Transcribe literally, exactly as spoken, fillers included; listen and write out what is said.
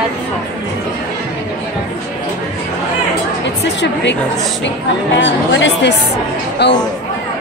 It's such a big, big compound. What is this? Oh.